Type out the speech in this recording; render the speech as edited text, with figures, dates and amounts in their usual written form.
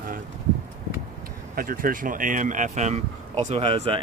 Has your traditional AM, FM, also has